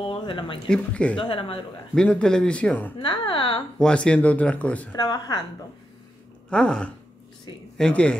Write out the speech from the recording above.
2 de la mañana. ¿Y por qué? 2 de la madrugada. ¿Viendo televisión? Nada. ¿O haciendo otras cosas? Trabajando. Ah. Sí. ¿En qué?